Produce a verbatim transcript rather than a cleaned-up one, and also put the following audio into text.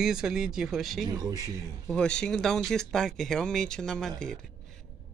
Isso ali de roxinho? De roxinho. O roxinho dá um destaque realmente na madeira.